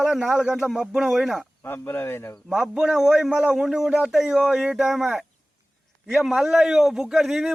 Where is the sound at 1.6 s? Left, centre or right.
Left.